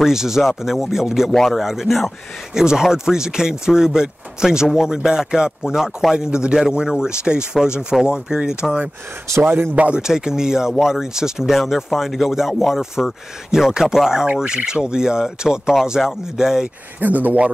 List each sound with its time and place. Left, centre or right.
0.0 s a man's voice: centre
1.3 s speech: centre
1.6 s speech: centre
2.5 s a man's voice: centre
9.8 s a man's voice: right
10.0 s a man's voice: centre
17.0 s speech: right